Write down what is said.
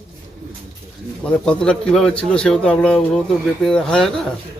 মানে কতটা কীভাবে ছিল সেও তো আমরা ওগুলো তো মেপে রাখা যায় না।